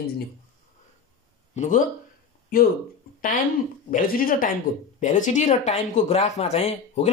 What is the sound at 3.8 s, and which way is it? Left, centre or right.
Speech, left.